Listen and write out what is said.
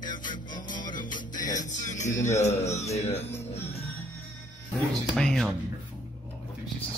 Okay, using the data. Bam.